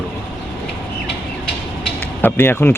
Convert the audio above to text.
আপনি এখন